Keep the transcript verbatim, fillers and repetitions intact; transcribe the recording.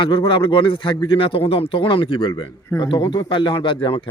পাঁচ বছর পরে আপনি গণেশ থাকবি কি না, তখন তো তখন আপনি কি বলবেন? তখন তুমি পারলে আমার ব্যাজ আমাকে।